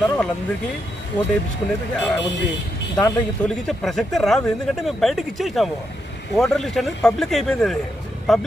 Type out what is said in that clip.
వాళ్ళందరికీ ఓటు వేయించుకునేది ఉంది. దాంట్లో ఇంక తొలగించే ప్రసక్తే రాదు. ఎందుకంటే మేము బయటకు ఇచ్చేసినాము. ఓటర్ లిస్ట్ అనేది పబ్లిక్ అయిపోయింది. అది పబ్లిక్.